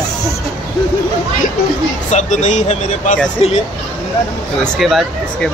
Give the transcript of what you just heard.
शब्द नहीं है मेरे पास इसके लिए। तो इसके बाद।